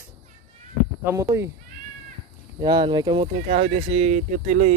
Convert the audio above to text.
Kamutoy. Yan, may kamuting kahoy din si Tio Tiloy.